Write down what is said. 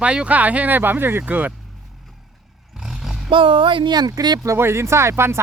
ใบยูคาแห้งในบ่ามันจังสิเกิด โอ้ย เนียนกริบเลยเว้ย ดินทรายปั่น